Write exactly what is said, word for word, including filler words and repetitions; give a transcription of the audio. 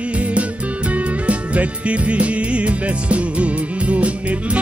වැතිරී වැසුණු.